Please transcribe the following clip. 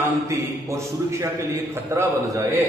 शांति और सुरक्षा के लिए खतरा बन जाए।